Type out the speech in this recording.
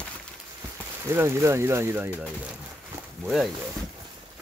이런, 이런, 이런, 이런, 이런, 이런. 뭐야 이거.